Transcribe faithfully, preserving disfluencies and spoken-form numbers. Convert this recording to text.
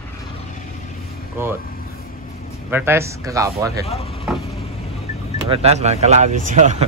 Good. Advertise ka ka bol he. Advertise man kala ji cha.